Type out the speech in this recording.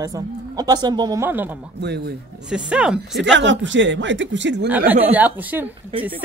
Exemple. On passe un bon moment, non, maman? Oui. C'est simple. C'est pas couché. Moi, j'étais couché devant. Ah, mais t'es déjà couché. C'est.